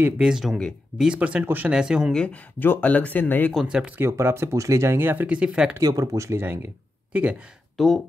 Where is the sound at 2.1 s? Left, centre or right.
Centre.